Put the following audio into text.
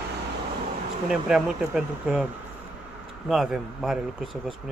Spunem prea multe pentru că nu avem mare lucru să vă spunem.